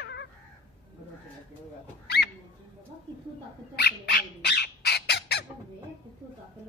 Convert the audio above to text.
بابا، کتھوں تک چک لیائی؟ اوہ ویکھ کتھوں تک۔